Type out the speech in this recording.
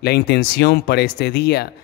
La intención para este día.